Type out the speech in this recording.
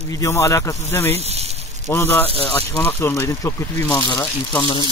Videoma alakasız demeyin. Onu da açıklamak zorundaydım. Çok kötü bir manzara. İnsanların